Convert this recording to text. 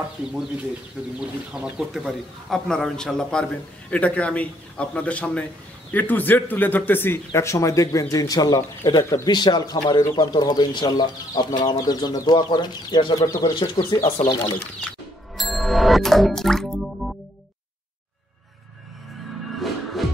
8টি মুরগি দিয়ে যদি মুরগির খামার করতে পারি, আপনারাও ইনশাল্লাহ পারবেন। এটাকে আমি আপনাদের সামনে A to Z তুলে ধরতেছি। এক সময় দেখবেন যে ইনশাল্লাহ এটা একটা বিশাল খামারে রূপান্তর হবে ইনশাল্লাহ। আপনারা আমাদের জন্য দোয়া করেন, এই আশা ব্যক্ত করে শেষ করছি। আসসালামু আলাইকুম।